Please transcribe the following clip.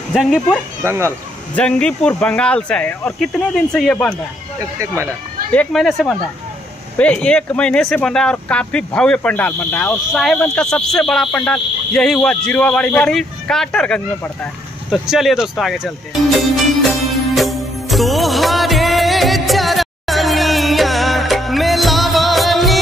जंगीपुर बंगाल। जंगीपुर बंगाल से है। और कितने दिन से ये बन रहा है? एक महीना। एक महीने से बन रहा है। तो ये एक महीने से बन रहा है और काफ़ी भव्य पंडाल बन रहा है। और साहेबगंज का सबसे बड़ा पंडाल यही हुआ जिरवाबाड़ी में, काटरगंज में पड़ता है। तो चलिए दोस्तों आगे चलते हैं। तोहरे चरनिया में।